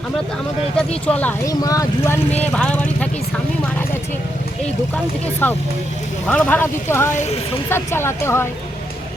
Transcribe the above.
আমরা তো আমাদের এটা দিয়ে চলা। এই মা জুয়ান মেয়ে, ভাড়া বাড়ি থাকি, স্বামী মারা গেছে, এই দোকান থেকে সব ঘর ভাড়া দিতে হয়, সংসার চালাতে হয়।